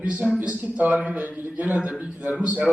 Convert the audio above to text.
Bizim İskit tarihiyle ilgili genelde bilgilerimiz.